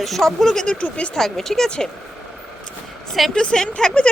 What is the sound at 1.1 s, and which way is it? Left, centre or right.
Speech, centre.